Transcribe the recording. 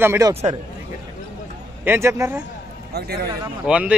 ఇటు ఒకసారి ఏం చెప్పినారా? 1.